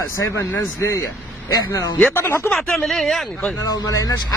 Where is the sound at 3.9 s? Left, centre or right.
Left.